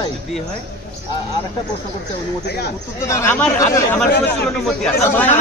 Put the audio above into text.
যদি হয়। আর একটা প্রশ্ন করতে অনুমতি দেবেন? আমার প্রচুর অনুমতি আছে।